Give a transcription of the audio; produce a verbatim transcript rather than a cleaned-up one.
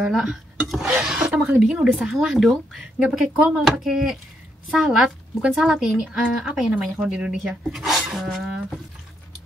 Pertama kali bikin udah salah dong. Nggak pakai kol, malah pakai salad. Bukan salad ya ini, uh, apa ya namanya kalau di Indonesia? Uh,